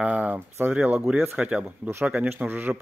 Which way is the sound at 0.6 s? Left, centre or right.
Right.